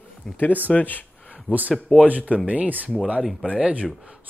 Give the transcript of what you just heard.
Interessante. Você pode também, se morar em prédio,